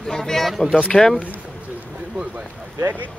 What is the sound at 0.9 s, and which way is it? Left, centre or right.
Speech, centre.